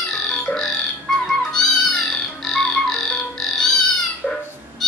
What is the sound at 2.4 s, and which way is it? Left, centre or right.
Frog, centre.